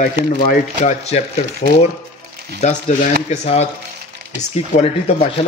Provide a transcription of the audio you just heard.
Black and white का chapter 4 10 design के साथ। इसकी क्वालिटी तो माशाल्लाह।